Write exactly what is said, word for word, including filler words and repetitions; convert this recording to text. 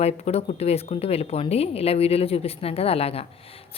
వైపు కూడా కుట్టు వేసుకుంటూ వెళ్ళిపోండి. ఇలా వీడియోలో చూపిస్తున్నాం కదా అలాగా.